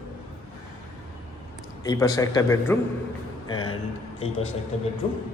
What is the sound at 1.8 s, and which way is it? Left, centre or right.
Speech, centre.